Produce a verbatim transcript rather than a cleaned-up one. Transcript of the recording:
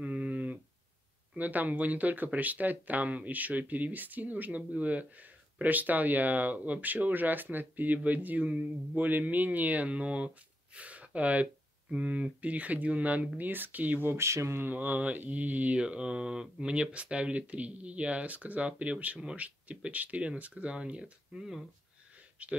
Но там его не только прочитать, там еще и перевести нужно было. Прочитал я вообще ужасно, переводил более-менее, но э, переходил на английский, в общем, э, и э, мне поставили три. Я сказал преподше, может, типа четыре, она сказала нет. Ну, что.